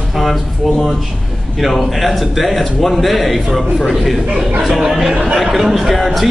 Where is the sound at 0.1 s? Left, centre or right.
Centre.